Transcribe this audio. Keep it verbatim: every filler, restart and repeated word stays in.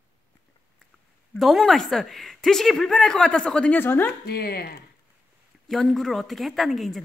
너무 맛있어요. 드시기 불편할 것 같았었거든요, 저는. 네. 연구를 어떻게 했다는 게 이제.